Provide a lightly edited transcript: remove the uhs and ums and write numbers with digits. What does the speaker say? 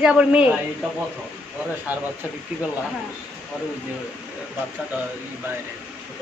আবার মেয়ে। এটা প্রথম, পরে ষাঁড় বাচ্চা বিক্রি করলাম, পরে ওই যে বাচ্চাটা বাইরে।